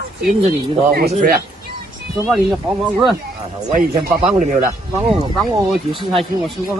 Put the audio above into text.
认得你。我是谁啊？中发林的黄毛哥。啊，我以前帮过你没有了？帮过我，就是还请我吃过。